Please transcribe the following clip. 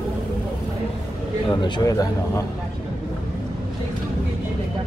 رانا شوية لهنا ها.